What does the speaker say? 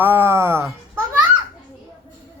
বাবা।